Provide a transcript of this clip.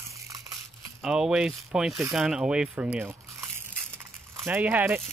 Always point the gun away from you. Now you had it.